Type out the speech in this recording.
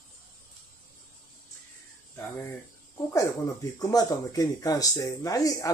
だね、今回のこのビッグマートの件に関して、